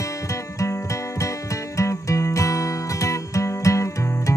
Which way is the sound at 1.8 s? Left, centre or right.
Left.